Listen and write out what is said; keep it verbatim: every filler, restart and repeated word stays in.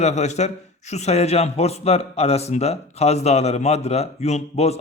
Arkadaşlar, şu sayacağım horstlar arasında Kaz Dağları, Madra, Yunt, Boz.